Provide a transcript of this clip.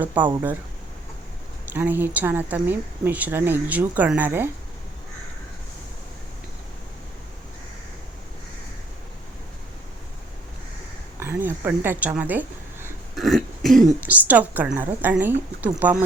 Powder आणि हे छान आता मी मिश्रण एकजीव करणार आहे. आणि आपण त्याच्यामध्ये स्टफ करणार आहोत आणि तुपामध्ये.